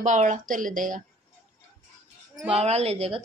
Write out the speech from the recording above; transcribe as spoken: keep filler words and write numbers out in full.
बावड़ा तो ले देगा, बावड़ा ले जाएगा।